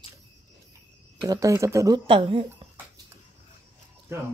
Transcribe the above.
Ces ko taw ko taw dub tawm.